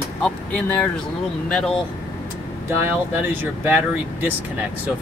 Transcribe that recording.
Up in there, there's a little metal dial. That is your battery disconnect. So if